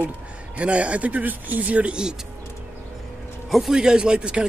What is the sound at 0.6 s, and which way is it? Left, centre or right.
Speech, right.